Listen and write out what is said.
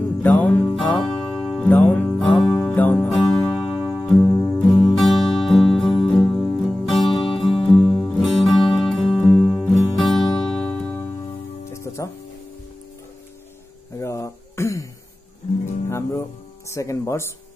Down up down up down up. यस्तो छ। र हाम्रो सेकेन्ड भर्स।